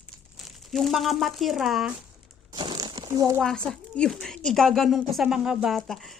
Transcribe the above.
Yung mga matira, iwawasa, igaganong ko sa mga bata.